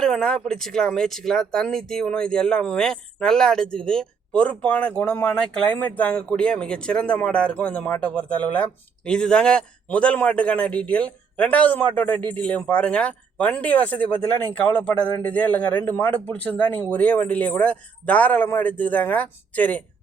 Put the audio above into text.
வேணால் பிடிச்சிக்கலாம், மேய்ச்சிக்கலாம். தண்ணி தீவனம் இது எல்லாமே நல்லா எடுத்துக்குது. பொறுப்பான குணமான கிளைமேட் தாங்கக்கூடிய மிகச்சிறந்த மாடாக இருக்கும் இந்த மாட்டை பொறுத்த அளவில். இதுதாங்க முதல் மாட்டுக்கான டீட்டெயில். ரெண்டாவது மாட்டோட டீட்டெயிலையும் பாருங்கள். வண்டி வசதி பற்றிலாம் நீங்கள் கவலைப்பட வேண்டியதே இல்லைங்க. ரெண்டு மாடு பிடிச்சிருந்தா நீங்கள் ஒரே வண்டியிலேயே கூட தாராளமாக எடுத்துக்கிதாங்க. சரி.